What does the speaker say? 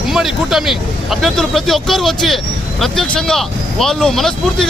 ఉమ్మడి కూటమి అభ్యర్థులు ప్రతి ఒక్కరు వచ్చి ప్రత్యక్షంగా వాళ్ళు మనస్ఫూర్తిగా.